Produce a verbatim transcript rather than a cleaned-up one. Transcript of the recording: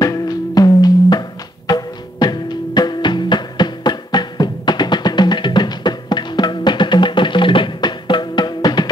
(no speech)